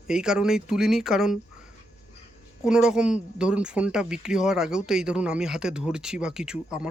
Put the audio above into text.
এই কারণেই তুলিনি, কারণ কোনো রকম ধরুন ফোনটা বিক্রি হওয়ার আগেও তো এই ধরুন আমি হাতে ধরছি বা কিছু, আমার।